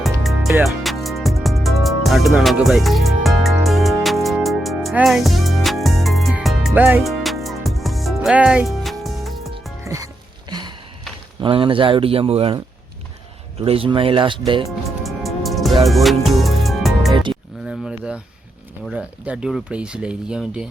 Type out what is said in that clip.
ഇല്ല, നാട്ടിൽ നിന്നാണ്. Okay, bye. Hi, bye bye. നമ്മളങ്ങനെ ചായ കുടിക്കാൻ പോവുകയാണ്. Today is my last day. We are going to. അങ്ങനെ നമ്മളിതാ ഇവിടെ, ഇത് അടിപൊളി പ്ലേസിലാണ് ഇരിക്കാൻ പറ്റിയ.